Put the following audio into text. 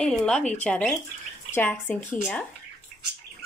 They love each other, Jax and Kia.